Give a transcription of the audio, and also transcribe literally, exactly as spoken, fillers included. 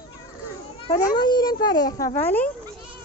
Podemos ir en pareja, ¿vale?